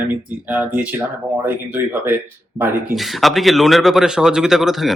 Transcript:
আমি দিয়েছিলাম এবং ওরাই কিন্তু এইভাবে বাড়ি কিনছে। আপনি কি লোনের ব্যাপারে সহযোগিতা করে থাকেন?